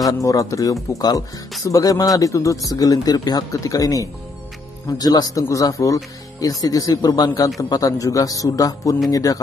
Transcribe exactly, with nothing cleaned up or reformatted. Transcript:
Moratorium pukal sebagaimana dituntut segelintir pihak ketika ini. Jelas Tengku Zafrul, institusi perbankan tempatan juga sudah pun menyediakan.